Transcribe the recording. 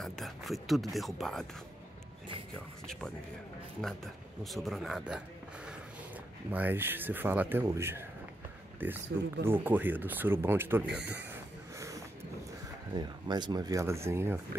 Nada, foi tudo derrubado. Aqui, ó, vocês podem ver. Nada, não sobrou nada. Mas se fala até hoje do ocorrido, Surubão de Toledo. Aí, ó, mais uma vielazinha.